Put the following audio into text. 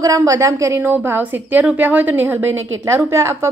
ગ્રામ બદામ કેરીનો ભાવ 70 રૂપિયા હોય તો નેહલભાઈને કેટલા રૂપિયા આપવા?